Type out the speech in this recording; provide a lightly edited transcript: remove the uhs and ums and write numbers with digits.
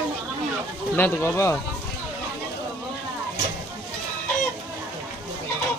Nah, tuku apa?